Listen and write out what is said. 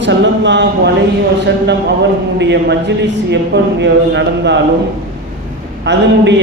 ஸல்லல்லாஹு அலைஹி வஸல்லம் அவர்களுடைய மஜ்லிஸ் எப்ப நடந்தாலும் அதனுடைய